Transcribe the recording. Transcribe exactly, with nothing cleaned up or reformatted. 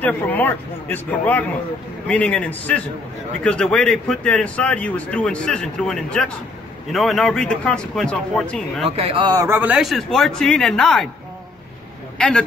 There for mark is charagma, meaning an incision, because the way they put that inside you is through incision, through an injection. You know, and I'll read the consequence on fourteen, man. Okay, uh, Revelations fourteen and nine. And the